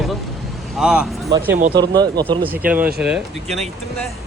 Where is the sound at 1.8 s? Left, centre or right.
Centre.